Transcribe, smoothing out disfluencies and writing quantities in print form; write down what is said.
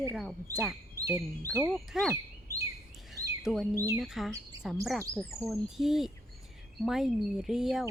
เราจะเป็นโรคค่ะ ตัวนี้นะคะสำหรับบุคคลที่ ไม่มีเรี่ยว